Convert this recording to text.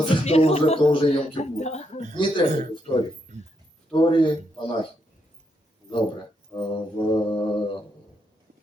То вже Йом-Кіпур. Не трепету, в Торі. В Торі, Танахі. Добре. В